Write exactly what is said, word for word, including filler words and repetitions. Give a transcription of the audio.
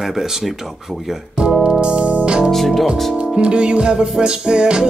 A bit of Snoop Dogg before we go. Snoop Dogg's. Do you have a fresh pair?